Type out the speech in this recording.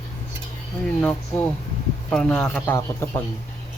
Ay, nako. Parang nakakatakot to pag.